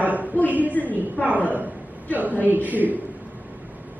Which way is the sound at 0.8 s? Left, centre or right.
Right.